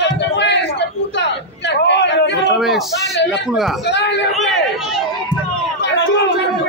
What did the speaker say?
Otra vez la pulga.